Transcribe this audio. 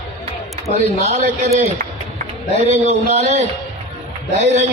మరి నా లెక్కనే ధైర్యంగా ఉండాలి. ధైర్యంగా.